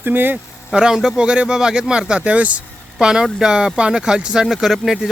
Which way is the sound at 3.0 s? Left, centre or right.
Centre.